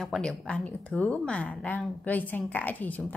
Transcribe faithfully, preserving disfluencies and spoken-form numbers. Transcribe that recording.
Theo quan điểm của An, những thứ mà đang gây tranh cãi thì chúng ta.